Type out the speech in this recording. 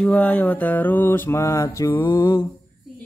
Ayo terus maju.